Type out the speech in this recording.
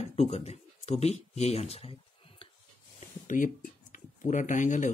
2 कर दें तो भी यही आंसर आएगा। तो ये पूरा ट्रायंगल है।